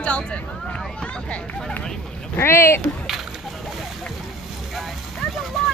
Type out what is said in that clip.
Dalton. Okay. All right. That's a lot.